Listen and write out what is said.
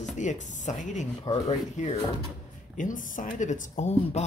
This is the exciting part right here. Inside of its own box.